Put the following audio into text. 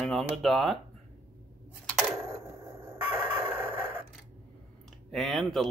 On the dot. And the